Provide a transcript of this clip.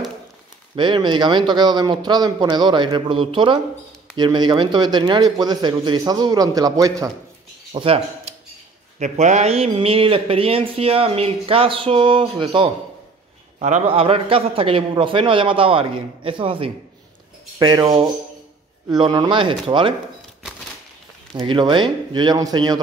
¿Veis? El medicamento ha quedado demostrado en ponedora y reproductora y el medicamento veterinario puede ser utilizado durante la puesta. O sea, después hay mil experiencias, mil casos, de todo. Ahora habrá el caso hasta que el ibuprofeno haya matado a alguien. Eso es así. Pero lo normal es esto, ¿vale? Aquí lo veis. Yo ya lo enseñé otra.